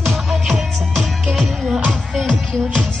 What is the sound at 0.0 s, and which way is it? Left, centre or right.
Music, centre.